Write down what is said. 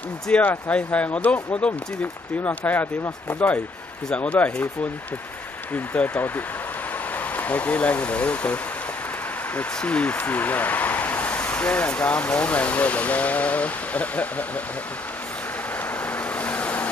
唔知啊，睇睇我都唔知點點啦，睇下點啦。其實我都係喜歡 winter 多啲。睇幾靚嘅嚟屋企，你黐線啊！咩人㗎？冇命嘅嚟啦！